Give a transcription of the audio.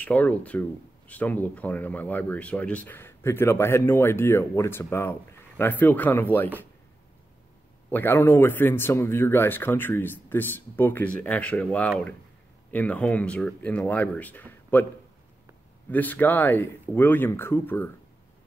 Startled to stumble upon it in my library, so I just picked it up. I had no idea what it's about. And I feel kind of like I don't know if in some of your guys' countries this book is actually allowed in the homes or in the libraries. But this guy, William Cowper,